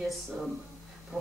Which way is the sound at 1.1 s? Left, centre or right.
Centre.